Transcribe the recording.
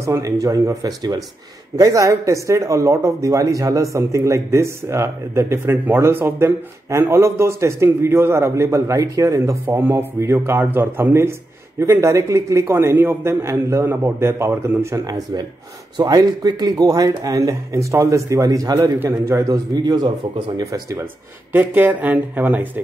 On enjoying your festivals. Guys, I have tested a lot of Diwali Jhalars, something like this, the different models of them, and all of those testing videos are available right here in the form of video cards or thumbnails. You can directly click on any of them and learn about their power consumption as well. So I'll quickly go ahead and install this Diwali Jhalar. You can enjoy those videos or focus on your festivals. Take care and have a nice day.